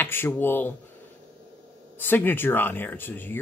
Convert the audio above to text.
Actual signature on here. It says